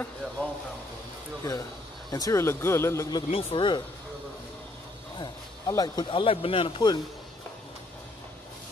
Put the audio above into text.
Yeah, long time ago. Yeah. Interior look good. Look new for real. Yeah. I like banana pudding.